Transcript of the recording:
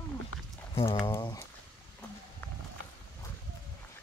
ها.